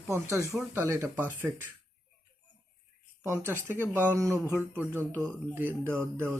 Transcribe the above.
50 volt, তাহলে এটা perfect. 50 থেকে 52 ভোল্ট পর্যন্ত দেওয়া।